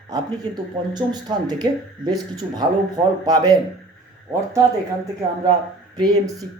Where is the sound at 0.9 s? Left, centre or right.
Centre.